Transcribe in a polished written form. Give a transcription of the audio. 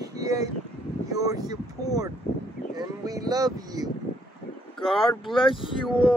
Appreciate your support, and we love you. God bless you all.